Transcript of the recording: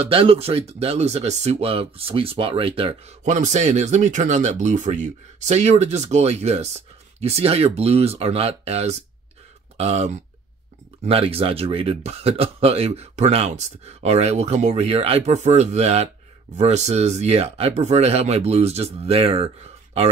That looks right. That looks like a sweet spot right there. What I'm saying is, let me turn on that blue for you. Say you were to just go like this. You see how your blues are not as, not exaggerated, but pronounced. All right, we'll come over here. I prefer that versus, yeah, I prefer to have my blues just there. All